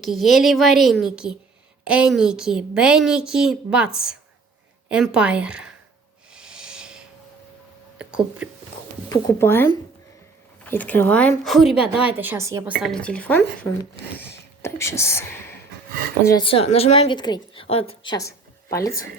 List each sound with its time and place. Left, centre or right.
0.0 s a woman's voice: centre
6.3 s a sound: centre
7.9 s speech: centre
9.0 s a woman's voice: centre
12.8 s a woman's voice: centre